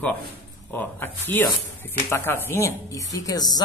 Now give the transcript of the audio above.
Ó, aqui, ó, foi feita a cavinha e fica exatamente.